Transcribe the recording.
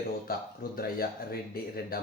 Rotha, Rudrayya, Reddy, Reddamma.